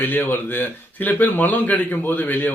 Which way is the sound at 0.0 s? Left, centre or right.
Left.